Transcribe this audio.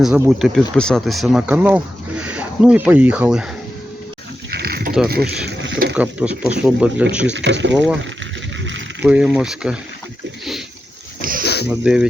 Не забудьте підписатися на канал. Ну і поїхали. Так, ось така приспособа для чистки ствола ПМовська на 9.